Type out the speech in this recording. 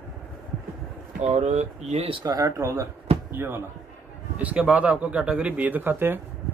और ये इसका है ट्राउज़र, ये वाला। इसके बाद आपको कैटेगरी बी दिखाते हैं।